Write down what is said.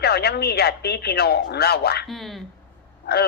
เจ้ายังมีญาติพี่น้อง ลาวว่า